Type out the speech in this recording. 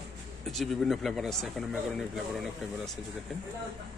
এই যে বিভিন্ন ফ্লেভার আছে, এখানে ম্যাকারনি ফ্লেভার, অনেক ফ্লেভার আছে, যে দেখেন।